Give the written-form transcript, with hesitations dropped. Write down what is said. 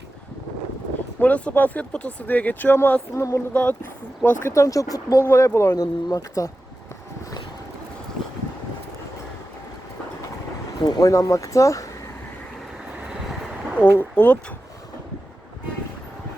Burası basket potası diye geçiyor ama aslında burada daha basketten çok futbol, voleybol oynanmakta. Oynanmakta. Olup.